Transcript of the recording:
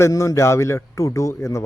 എന്നും രാവിലെ to do എന്ന്.